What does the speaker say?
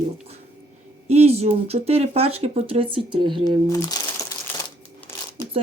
Ізюм 4 пачки по 33 гривні. Оце.